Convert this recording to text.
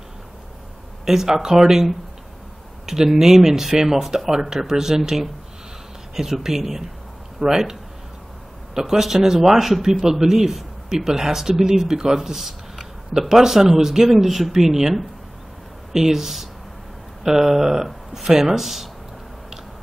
Is according to the name and fame of the auditor presenting his opinion, right? The question is, why should people believe? People has to believe because the person who is giving this opinion is famous.